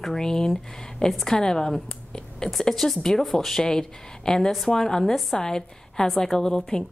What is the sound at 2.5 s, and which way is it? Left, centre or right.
A woman's voice, centre.